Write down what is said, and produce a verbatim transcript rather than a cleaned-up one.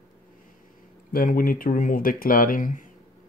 Then we need to remove the cladding.